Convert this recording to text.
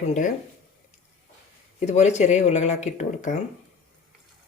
ഉണ്ട്. ഇതുപോലെ ചെറിയ ഉരുളകളാക്കി ഇട്ട് കൊടുക്കാം.